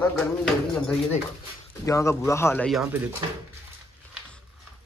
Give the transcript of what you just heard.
गर्मी लग रही है अंदर। ये देखो यहाँ का बुरा हाल है, यहाँ पे देखो।